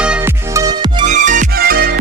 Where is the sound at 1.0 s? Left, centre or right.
Right.